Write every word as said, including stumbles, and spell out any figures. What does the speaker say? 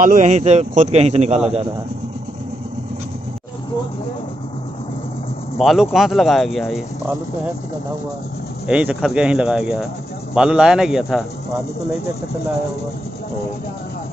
बालू यहीं से खोद के यहीं से निकाला जा रहा है। बालू कहाँ से लगाया गया है ये? बालू तो यहीं से गड्ढा हुआ है, यहीं से खद के यहीं लगाया गया है। बालू लाया नहीं गया था? बालू तो नहीं देखे थे लाया हुआ। ओ।